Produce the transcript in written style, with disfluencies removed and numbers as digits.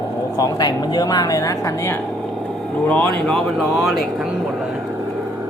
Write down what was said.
โอ้โหของแต่งมันเยอะมากเลยนะคันนี้ ดูล้อนี่ล้อเป็นล้อเหล็กทั้งหมดเลย